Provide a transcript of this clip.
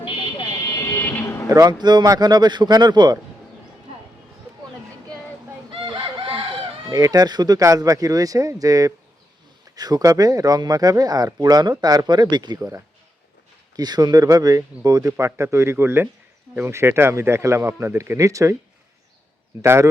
রং তো মাখানো হবে শুকানোর পর। এটার শুধু কাজ বাকি রয়েছে যে শুকাবে, রং মাখাবে আর পোড়ানো, তারপরে বিক্রি করা। কি সুন্দরভাবে বৌদি পাটটা তৈরি করলেন এবং সেটা আমি দেখালাম আপনাদেরকে। নিশ্চয়ই দারুণ।